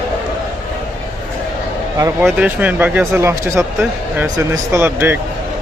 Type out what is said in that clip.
আর 35 minute বাকি আছে লঞ্চটি ছাড়তে। এটা হচ্ছে নিচতলার ডেক।